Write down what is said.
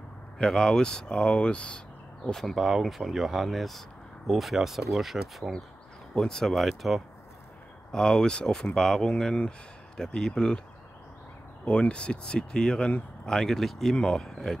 Heraus aus Offenbarung von Johannes, Rufe aus der Urschöpfung und so weiter, aus Offenbarungen der Bibel. Und sie zitieren eigentlich immer